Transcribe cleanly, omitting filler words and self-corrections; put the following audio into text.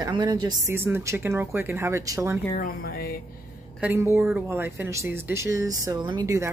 I'm gonna just season the chicken real quick and have it chilling here on my cutting board while I finish these dishes. So let me do that.